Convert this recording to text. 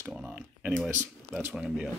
Going on. Anyways, that's what I'm going to be out.